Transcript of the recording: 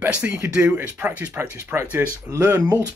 Best thing you could do is practice, practice, practice, learn multiple